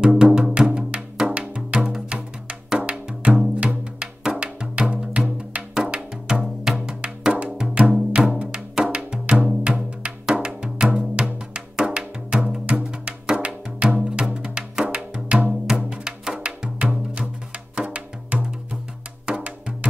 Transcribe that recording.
(no speech)